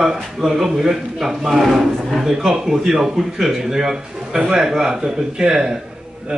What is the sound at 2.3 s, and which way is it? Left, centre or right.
A man's voice, centre.